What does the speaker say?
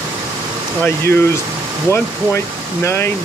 I used 1.9